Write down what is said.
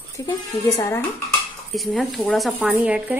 ठीक है, ये सारा है। इसमें हम थोड़ा सा पानी ऐड करें।